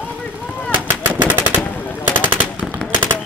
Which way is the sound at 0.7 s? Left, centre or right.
Right.